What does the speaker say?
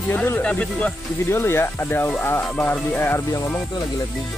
Video dulu di video lu ya, ada Bang Arbi, Arbi yang ngomong itu lagi lihat di.